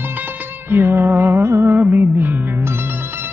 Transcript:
Yamini.